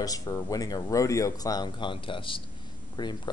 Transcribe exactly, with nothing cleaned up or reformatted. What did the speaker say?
for winning a rodeo clown contest. Pretty impressive.